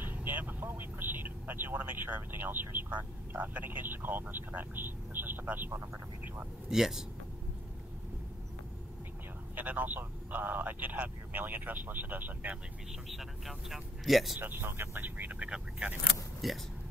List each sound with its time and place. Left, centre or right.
0.0 s speech: right
6.7 s speech: centre
9.6 s speech: right
13.1 s speech: centre
14.4 s speech: right
15.0 s speech: right
16.4 s speech: centre